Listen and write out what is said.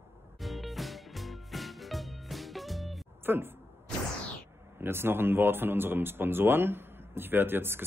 5. Und jetzt noch ein Wort von unserem Sponsoren. Ich werde jetzt